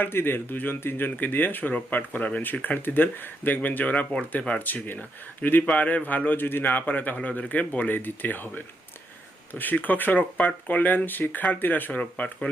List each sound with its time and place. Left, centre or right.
0.0 s a man's voice: left